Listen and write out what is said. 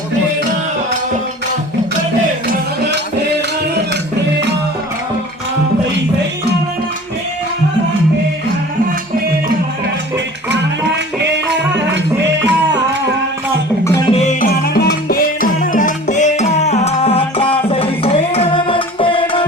தை தை நன்னே நன்னே நன்னே நன்னே நன்னே நன்னே நன்னே.